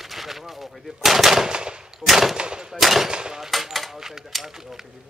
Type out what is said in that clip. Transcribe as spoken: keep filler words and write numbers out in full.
Ano nga, okay din. Kung na tayo travel outside the country, okay din.